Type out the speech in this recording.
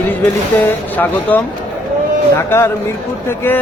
ইলিশ ভ্যালিতে স্বাগতম। ঢাকার মিরপুর থেকে